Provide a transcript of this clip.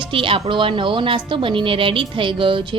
આપણો આ નવો નાસ્તો બનીને રેડી થઈ ગયો છે.